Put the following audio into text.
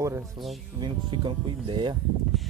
Você vai vendo, ficando com ideia.